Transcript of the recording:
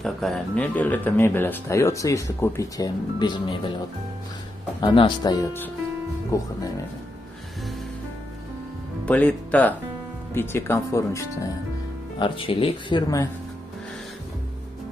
Такая мебель. Эта мебель остается, если купите без мебели. Вот она остается, кухонная мебель. Плита пятиконфорочная Арчелик фирмы.